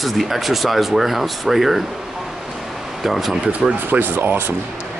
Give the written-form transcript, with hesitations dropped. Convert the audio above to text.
This is the Exercise Warehouse right here, downtown Pittsburgh. This place is awesome.